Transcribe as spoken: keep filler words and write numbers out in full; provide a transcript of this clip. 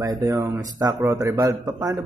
Ito yung stock rotary valve. Paano